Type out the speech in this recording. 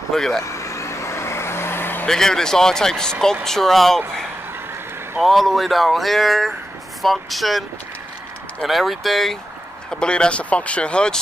Look at that. They gave this all type sculpture out all the way down here, Funxtion and everything. I believe that's a Funxtion hood